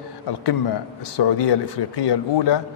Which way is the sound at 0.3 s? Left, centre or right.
Left.